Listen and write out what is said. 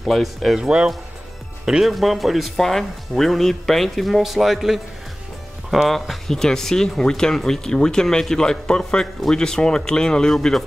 Place as well. Rear bumper is fine, we'll need painted most likely. You can see we can make it like perfect. We just want to clean a little bit of